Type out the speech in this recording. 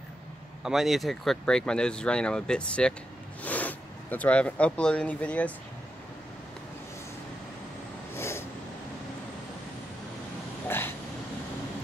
I might need to take a quick break. My nose is running. I'm a bit sick. That's why I haven't uploaded any videos.